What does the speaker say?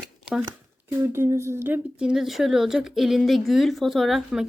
Bak, gördüğünüz üzere bittiğinde de şöyle olacak. Elinde gül, fotoğraf makinesi.